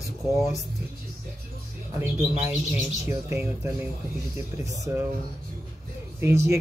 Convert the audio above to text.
Costas. Além do mais, gente, eu tenho também um pouco de depressão. Tem dia